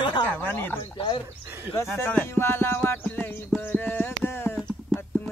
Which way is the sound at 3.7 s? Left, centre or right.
Left.